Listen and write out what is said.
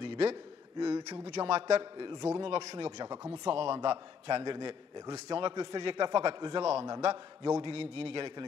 Gibi. Çünkü bu cemaatler zorunlu olarak şunu yapacaklar. Kamusal alanda kendilerini Hristiyan olarak gösterecekler. Fakat özel alanlarında Yahudiliğin dini gereklerini